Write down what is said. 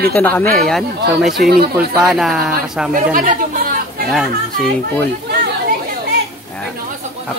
Dito na kami, ayan. So may swimming pool pa na kasama dyan. Ayan, swimming pool. Ayan.